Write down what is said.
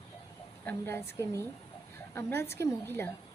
আমরা আজকে মেয়ে, আমরা আজকে মহিলা।